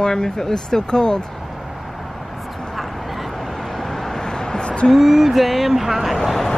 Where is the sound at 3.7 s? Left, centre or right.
Centre; by 4.9 s left.